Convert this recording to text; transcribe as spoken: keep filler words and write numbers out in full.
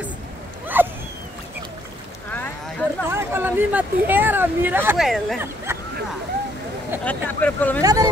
Cortada con la misma tijera, mira. Pero por lo menos.